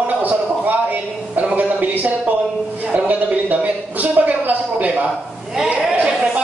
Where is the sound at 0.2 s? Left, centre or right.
Right.